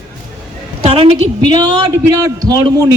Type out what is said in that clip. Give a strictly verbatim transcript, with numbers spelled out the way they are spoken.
তারা নাকি বিরাট বিরাট ধর্ম।